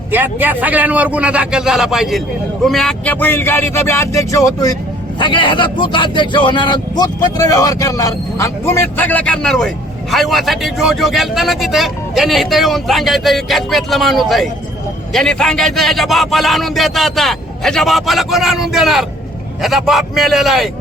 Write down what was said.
त्या त्या सगळ्यांवर गुन्हा दाखल झाला पाहिजे. तुम्ही अख्ख्या बैलगाडीचा बी अध्यक्ष होतोय, सगळ्या ह्याचा तूच अध्यक्ष होणार आणि तूच पत्र व्यवहार करणार आणि तुम्हीच सगळं करणार. वय हायवासाठी जो जो गेलता ना तिथं, त्याने इथं येऊन सांगायचं, हे कसब्यातला माणूस आहे. त्याने सांगायचं, ह्याच्या बापाला आणून देता. आता ह्याच्या बापाला कोण आणून देणार? ह्याचा बाप मेलेला आहे.